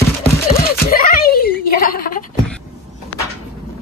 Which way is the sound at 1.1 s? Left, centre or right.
Left.